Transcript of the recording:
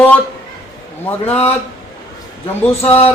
મગણાદ, Jambusar.